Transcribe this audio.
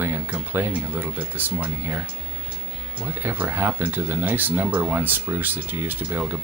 And complaining a little bit this morning here. Whatever happened to the nice number one spruce that you used to be able to